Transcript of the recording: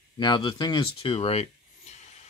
Now, the thing is too, right?